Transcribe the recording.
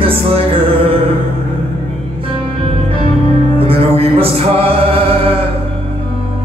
Lingers, and then we must hide.